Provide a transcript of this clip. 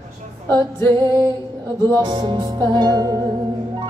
A day a blossom fell.